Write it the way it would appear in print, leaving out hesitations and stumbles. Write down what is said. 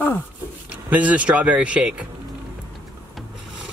This is a strawberry shake.